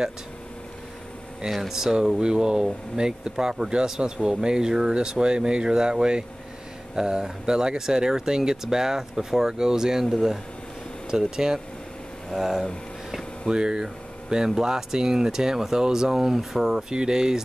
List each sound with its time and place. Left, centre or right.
1.5 s speech: centre
11.1 s speech: centre